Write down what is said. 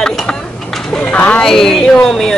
Ay. Dios mío.